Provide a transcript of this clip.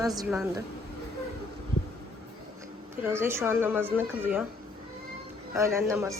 Hazırlandı. Firuze şu an namazını kılıyor. Öğlen namazı.